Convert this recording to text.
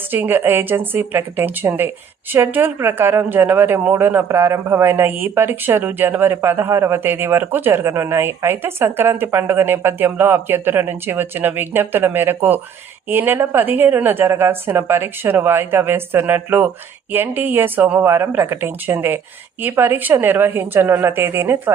Testing agency ప్రకటించింది. Schedule ప్రకారం జనవరి 3న ప్రారంభమైన ఈ పరీక్షలు జనవరి 16వ తేదీ వరకు జరగనున్నాయి. అయితే సంక్రాంతి పండుగ నేపథ్యంలో అభ్యర్థుల నుంచి వచ్చిన విజ్ఞప్తుల మేరకు ఈ నెల 15న జరగాల్సిన పరీక్షను వాయిదా వేస్తున్నట్లు ఎన్టీఏ సోమవారం ప్రకటించింది. ఈ పరీక్ష నిర్వహించనున్న తేదీని